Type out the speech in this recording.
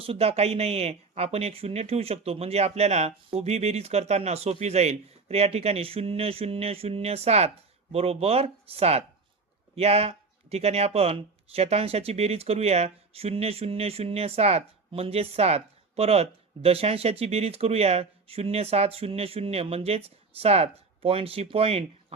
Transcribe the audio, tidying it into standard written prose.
सुद्धा काही नाही आहे, आपण एक शून्य ठेवू शकतो, म्हणजे आपल्याला उभी बेरीज करताना सोपी जाईल. तर या ठिकाणी 0 0 0 7 बरोबर 7. या ठिकाणी आपण शतांशाची बेरीज करूया. 0 0 0 7 म्हणजे 7. परत दशांशाची बेरीज करूया. 0 7 0 0 म्हणजेच 7. पॉईंटशी पॉईंट.